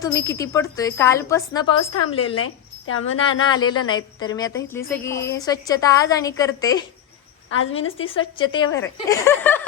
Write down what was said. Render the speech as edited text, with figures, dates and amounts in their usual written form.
तुम्ही किती पडतोय, कालपासनं पाऊस थांबलेला नाही, त्यामुळे नाना आलेलं नाहीत. तर मी आता इथली सगळी स्वच्छता आज आणि करते. आज मी नुसती स्वच्छतेवर आहे.